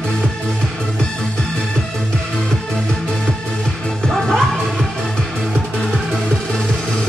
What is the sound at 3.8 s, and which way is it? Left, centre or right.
Music, centre.